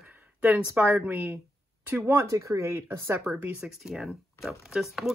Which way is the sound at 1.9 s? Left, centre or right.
Right.